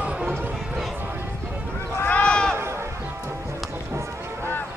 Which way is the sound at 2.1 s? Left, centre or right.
Left.